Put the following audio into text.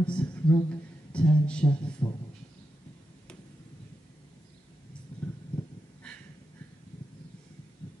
Rock, turn, shuffle.